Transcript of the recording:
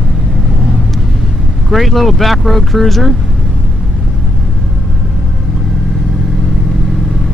Great little back road cruiser.